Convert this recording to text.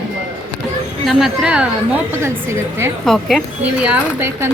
ನಮ್ಮ ಹತ್ರ ಮೋಪ್ಗಳು ಸಿಗುತ್ತೆ. ನೀವು ಯಾವ ಬೇಕಂತ.